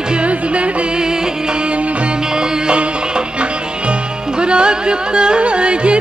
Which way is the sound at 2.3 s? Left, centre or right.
Right.